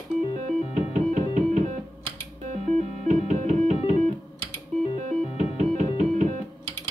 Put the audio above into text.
(no speech)